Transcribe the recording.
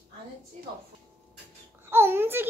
안에 찌가 없어. 어, 움직이.